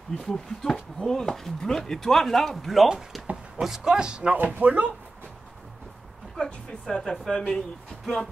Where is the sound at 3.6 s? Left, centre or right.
Centre.